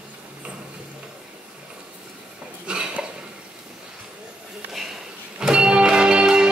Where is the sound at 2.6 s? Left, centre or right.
Right.